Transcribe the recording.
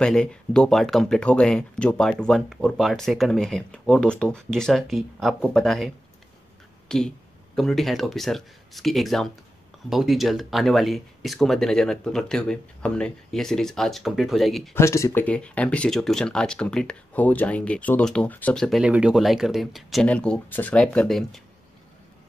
पहले दो part complete हो गए हैं, जो पार्ट 1 और पार्ट सेकंड में है। और दोस्तों, जैसा कि आपको पता है कि community health officer की एग्ज़ाम बहुत ही जल्द आने वाली है, इसको मद्देनजर रखते हुए हमने यह सीरीज़ आज कंप्लीट हो जाएगी। फर्स्ट शिफ्ट के MPCHO question आज कंप्लीट हो जाएंगे। सो दोस्तों, सबसे पहले वीडियो को लाइक कर दें, चैनल को सब्सक्राइब कर दें।